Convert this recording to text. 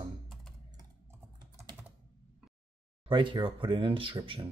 Right here, I'll put in a description.